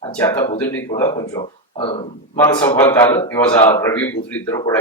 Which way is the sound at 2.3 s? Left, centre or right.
Centre.